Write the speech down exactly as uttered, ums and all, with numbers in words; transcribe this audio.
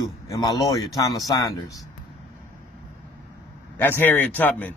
And my lawyer, Thomas Saunders. That's Harriet Tubman.